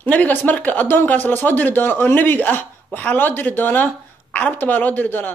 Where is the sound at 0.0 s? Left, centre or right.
Left.